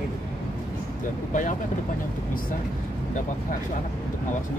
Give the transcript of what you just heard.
Dan upaya apa kedepannya untuk bisa mendapat hak asuh anak untuk Mawar sendiri?